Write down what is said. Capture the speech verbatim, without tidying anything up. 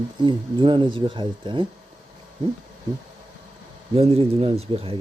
응, 누나네 집에 가야겠다. 응? 응? 며느리 누나네 집에 가야겠다.